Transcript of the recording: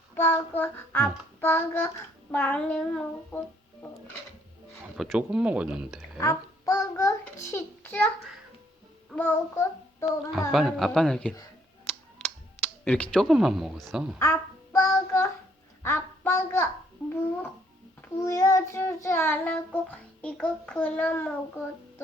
아빠가 많이 먹었어. 아빠 조금 먹었는데. 아빠가 진짜 먹었어. 아빠는 이렇게 조금만 먹었어. 아빠가 보여주지 않았고 이거 그냥 먹었어.